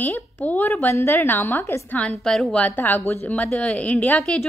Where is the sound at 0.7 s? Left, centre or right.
Left.